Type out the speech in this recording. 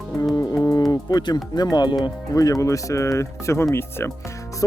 потім немало виявилося цього місця.